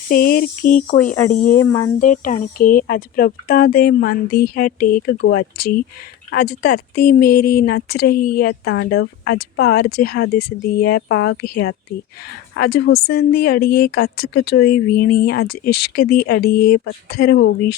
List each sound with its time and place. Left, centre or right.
0.1 s speech: left
1.1 s speech: centre
2.0 s speech: left
17.3 s speech: left